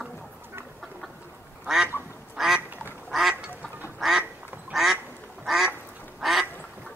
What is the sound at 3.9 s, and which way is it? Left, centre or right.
Duck, centre.